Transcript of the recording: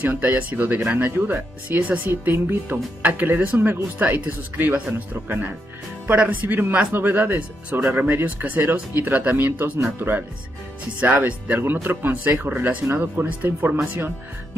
Te haya sido de gran ayuda. Si es así, te invito a que le des un me gusta y te suscribas a nuestro canal para recibir más novedades sobre remedios caseros y tratamientos naturales. Si sabes de algún otro consejo relacionado con esta información,